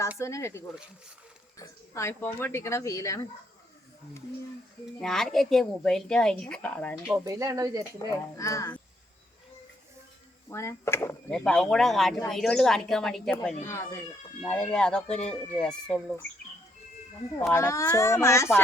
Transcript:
അസുവിനെ കെട്ടിക്കൊടുക്കും. IPhone പൊട്ടിക്കണ ഫീലാണ്. ഞാൻ കെട്ടിയ മൊബൈലിന്റെ കാര്യം കാണാൻ. മൊബൈലാണോ വിചാരിച്ചില്ലേ? ആ മോനെ. ഇപ്പൊ അവൻ കൂടെ കാട്ടി വീഡിയോയില് കാണിക്കാൻ വേണ്ടിട്ടപ്പനെ. ആ, അതെ. എന്നാലല്ലേ അതൊക്കെ ഒരു രസമുള്ളൂ. പടച്ചോനെ.